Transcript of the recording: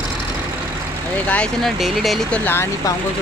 अरे गाइस ना daily daily तो ला नहीं पाऊंगा।